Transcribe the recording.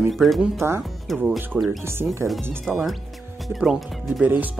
Me perguntar, eu vou escolher que sim, quero desinstalar. E pronto, liberei espaço.